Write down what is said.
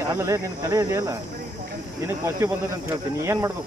ಅಲ್ಲಲ್ಲೇ ನಿನ್ನ ತಲೆ ಇದೆಯಲ್ಲ, ನಿನಗೆ ಪಾಸಿಟಿವ್ ಬಂದದ ಅಂತ ಹೇಳ್ತೀನಿ, ನೀ ಏನು ಮಾಡ್ಬೇಕು?